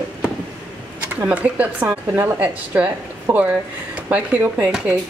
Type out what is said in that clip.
I'm gonna pick up some vanilla extract for my keto pancake.